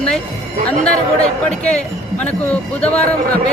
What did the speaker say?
ఉన్నాయి. అందరూ కూడా ఇప్పటికే మనకు బుధవారం.